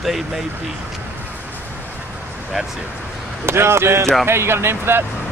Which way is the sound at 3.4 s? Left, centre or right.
Right.